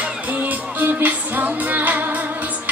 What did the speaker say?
It could be so nice.